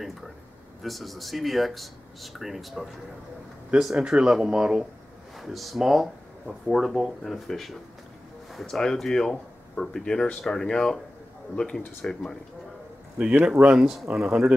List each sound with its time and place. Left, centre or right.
0.8 s speech: centre
3.9 s speech: centre
5.4 s speech: centre
13.5 s speech: centre